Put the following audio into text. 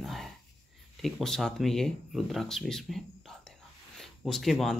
है, ठीक। और साथ में ये रुद्राक्ष भी इसमें डाल देना। उसके बाद।